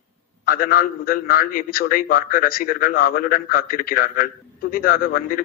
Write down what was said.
அதனால் முதல் நாள் எபிசோடை பார்க்க ரசிகர்கள் ஆவலுடன் காத்திருக்கிறார்கள். புதிதாக வந்திருக்கும்.